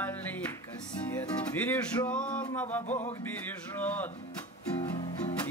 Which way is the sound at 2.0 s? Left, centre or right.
Centre.